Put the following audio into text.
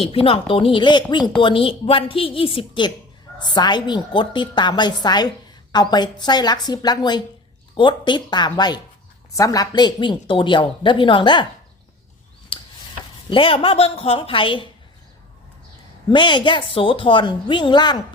พี่น้องตัวนี้เลขวิ่งตัวนี้วันที่ 27 สายวิ่งกดติดตามไว้สายเอาไปใส่หลักสิบหลักหน่วย กดติดตามไว้สำหรับเลขวิ่งตัวเดียวเด้อพี่น้องเด้อแล้วมาเบิ่งของไผแม่ยะโสธรวิ่งล่าง